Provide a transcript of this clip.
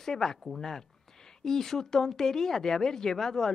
Vacunar y su tontería de haber llevado a